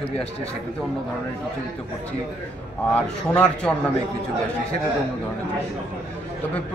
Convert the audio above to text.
ছবি আসছে, সেটাতে অন্য ধরনের একটি চরিত্র করছি। আর সোনার চর নামে একটি ছবি আসছে, সেটাতে অন্য ধরনের চরিত্র করছি। তবে।